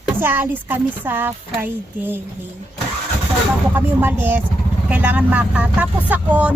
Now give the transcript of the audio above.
Kasi aalis kami sa Friday. So, bago kami umalis, kailangan makatapos ako.